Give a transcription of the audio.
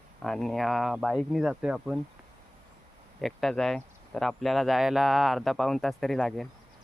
आणि बाईकनी जातोय आपण, एकटाच आहे, तर आपल्याला जायला अर्धा पाऊण तास तरी लागेल.